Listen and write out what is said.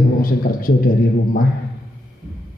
Wong sing kerja dari rumah.